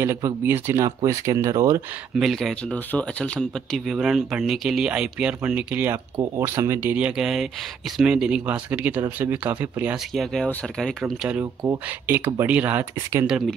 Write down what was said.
लगभग 20 दिन आपको इसके अंदर और मिल गए। तो दोस्तों अचल संपत्ति विवरण भरने के लिए, IPR भरने के लिए आपको और समय दे दिया गया है। इसमें दैनिक भास्कर की तरफ से भी काफ़ी प्रयास किया गया और सरकारी कर्मचारियों को एक बड़ी राहत इसके अंदर मिली।